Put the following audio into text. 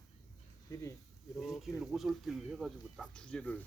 길이 이렇게 이 길 오솔길 해가지고 딱 주제를.